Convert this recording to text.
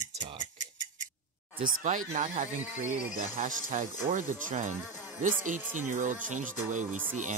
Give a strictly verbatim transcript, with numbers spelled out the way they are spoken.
Talk. Despite not having created the hashtag or the trend, this eighteen-year-old changed the way we see